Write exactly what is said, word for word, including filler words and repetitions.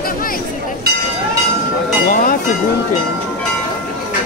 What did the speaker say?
वहाँ से घूम के।